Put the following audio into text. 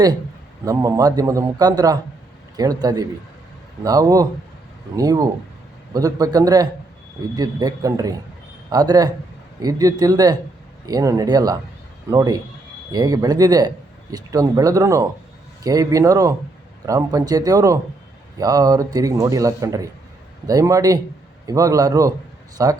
ನಮ್ಮ ಮಾಧ್ಯಮದ ಮುಖಾಂತರ ಕೇಳ್ತಾ ಇದ್ದೀವಿ. ನಾವು ನೀವು ಬದುಕಬೇಕಂದ್ರೆ ವಿದ್ಯುತ್ ಬೇಕು ಕಣ್ರಿ. ಆದರೆ ವಿದ್ಯುತ್ ಇಲ್ಲದೆ ಏನೂ ನಡೆಯಲ್ಲ. ನೋಡಿ ಹೇಗೆ ಬೆಳೆದಿದೆ. ಇಷ್ಟೊಂದು ಬೆಳೆದ್ರೂ KEBನವರು, ಗ್ರಾಮ ಪಂಚಾಯತಿಯವರು ಯಾರು ತಿರುಗಿ ನೋಡಿಲ್ಲ ಕಣ್ರಿ. ದಯಮಾಡಿ ಇವಾಗಲಾದ್ರು. ಸಾಕು.